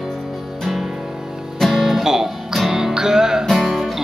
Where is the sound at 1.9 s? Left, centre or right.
Centre.